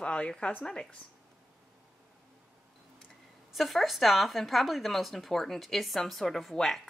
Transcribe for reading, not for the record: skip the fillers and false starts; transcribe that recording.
All your cosmetics. So first off, and probably the most important, is some sort of wax.